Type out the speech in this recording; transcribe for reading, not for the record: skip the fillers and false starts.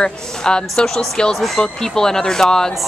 Social skills with both people and other dogs.